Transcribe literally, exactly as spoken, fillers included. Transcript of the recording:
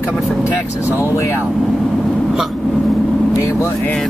Coming from Texas all the way out. Huh. And what? And.